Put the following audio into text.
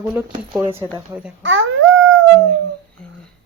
গুলো কি করেছে দেখো, দেখো।